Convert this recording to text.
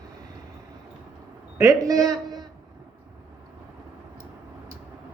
એટલે.